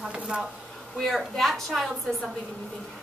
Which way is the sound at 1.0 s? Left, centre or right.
Centre.